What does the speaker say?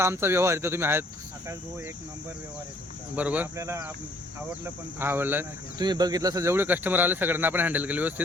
आमचा व्यवहार इथं तुम्ही आहेत. आकाश भाऊ, एक नंबर व्यवहार आहे तुमचा. बरोबर. आपल्याला आवडलं पण. आवडलं. तुम्ही बघितलं असेल, जेवढे कस्टमर आले सगळ्यांना आपण हँडल केले व्यवस्थित.